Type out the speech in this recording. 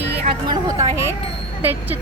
आगमन होत आहे. त्याचे.